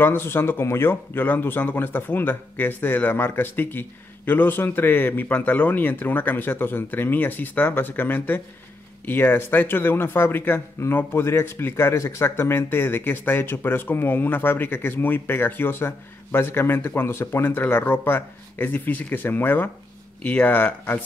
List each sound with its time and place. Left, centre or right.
0.0 s speech: left